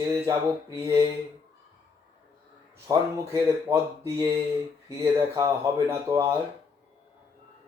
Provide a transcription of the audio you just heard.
যাব প্রিয়ে, সম্মুখের পথ দিয়ে ফিরে দেখা হবে না তো আর।